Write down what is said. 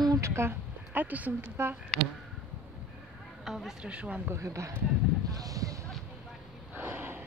Muczka. A tu są dwa. O, wystraszyłam go chyba.